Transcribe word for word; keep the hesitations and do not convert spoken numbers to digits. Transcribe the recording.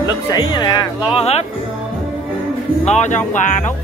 Lực sĩ nè, lo hết, lo cho ông bà nấu.